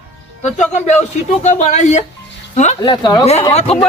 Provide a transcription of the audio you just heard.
તો ચોકમ બે સીટો કે બનાવીએ? હા? એટલે ચડો. બે હવે તો.